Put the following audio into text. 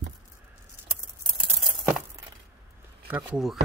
Các khu vực khác.